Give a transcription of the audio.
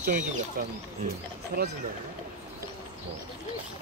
걱정이 좀 약간 사라진다고? 뭐.